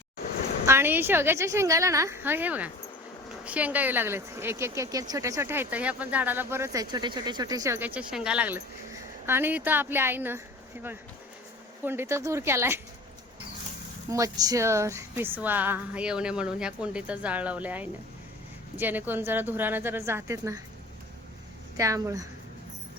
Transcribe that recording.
आणि शेवग्याच्या शेंगाला ना, हे बघा, शेंगा येऊ लागलेत. एक एक एक एक छोट्या छोट्या आहेत. ह्या पण झाडाला बरंच आहे, छोटे छोटे छोटे शेवग्याच्या शेंगा लागलेत. आणि इथं आपल्या आईनं हे बघा कुंडीतच धूर केलाय, मच्छर पिसवा येऊ नये म्हणून ह्या कुंडीतच जाळ लावले आईनं, जेणेकरून जरा धुरानं जरा जातेत ना, त्यामुळं.